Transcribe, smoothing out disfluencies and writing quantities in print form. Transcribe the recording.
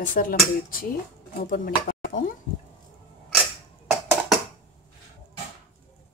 ப்ரெஷர்லாம் போயிடுச்சு. ஓப்பன் பண்ணி பார்ப்போம்.